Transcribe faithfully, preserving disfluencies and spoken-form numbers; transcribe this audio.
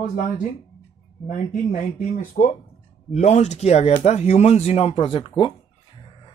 Was launched in nineteen ninety में इसको launch किया गया था human genome project को।